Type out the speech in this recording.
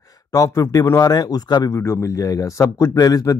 Top 50 बनवा रहे हैं उसका भी वीडियो मिल जाएगा। सब कुछ प्लेलिस्ट में।